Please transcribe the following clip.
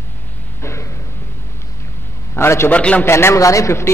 అక్కడ ట్యూబర్క్యులం 10 mm కానీ 50.